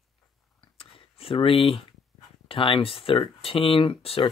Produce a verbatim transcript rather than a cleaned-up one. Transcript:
three times thirteen, circle.